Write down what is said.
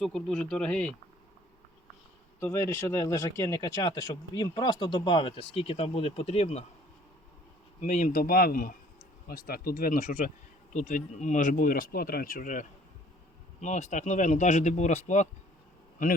Цукор дуже дорогий. То вирішили лежаки не качати, щоб їм просто додати, скільки там буде потрібно. Ми їм додамо. Ось так. Тут видно, що вже тут може був і розплод раніше вже. Ну ось так, ну видно, навіть де був розплод, вони